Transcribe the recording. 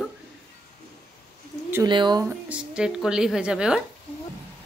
চুলেও straight করলেই হয়ে যাবে ওর।